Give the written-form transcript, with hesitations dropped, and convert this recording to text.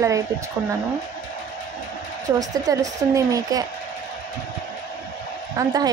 వేయించుకున్నాను. చూస్తే తెలుస్తుంది మీకే. అంత.